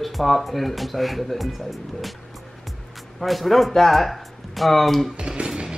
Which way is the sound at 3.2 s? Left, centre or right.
Centre.